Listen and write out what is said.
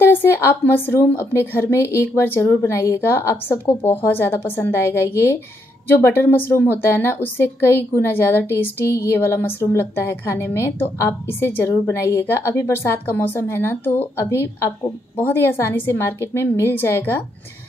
तरह से आप मशरूम अपने घर में एक बार ज़रूर बनाइएगा, आप सबको बहुत ज़्यादा पसंद आएगा। ये जो बटर मशरूम होता है ना, उससे कई गुना ज़्यादा टेस्टी ये वाला मशरूम लगता है खाने में, तो आप इसे ज़रूर बनाइएगा। अभी बरसात का मौसम है ना, तो अभी आपको बहुत ही आसानी से मार्केट में मिल जाएगा।